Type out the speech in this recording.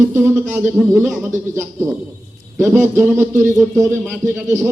গুরুত্বপূর্ণ কাজ এখন হলো আমাদেরকে জাগতে হবে, ব্যাপক জনমত তৈরি করতে হবে, মাঠে ঘাটে সব।